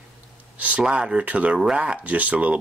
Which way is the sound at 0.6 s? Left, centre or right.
Right.